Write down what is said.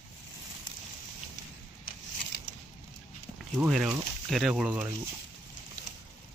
ಇವು ಎರೆಹುಳುಗಳು ಇವು.